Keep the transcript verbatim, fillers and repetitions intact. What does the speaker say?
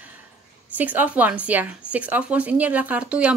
Six of Wands ya. Six of Wands ini adalah kartu yang